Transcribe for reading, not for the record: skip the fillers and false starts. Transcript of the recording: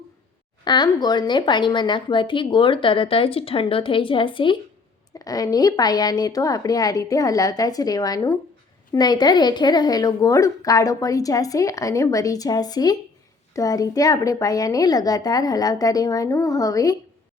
આમ ગોળને પાણીમાં નાખવાથી ગોળ તરત જ ઠંડો થઈ જશે અને પાયાને તો આપણે આ રીતે હલાવતા જ રહેવાનું, નહીંતર હેઠે રહેલો ગોળ કાળો પડી જશે અને બળી જશે. તો આ રીતે આપણે પાયાને લગાતાર હલાવતા રહેવાનું. હવે.